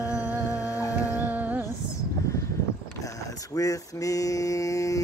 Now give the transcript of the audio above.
As with me.